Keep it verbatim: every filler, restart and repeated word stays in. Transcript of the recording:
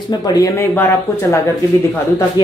इसमें पड़ी है। मैं एक बार आपको चला करके भी दिखा दूं ताकि।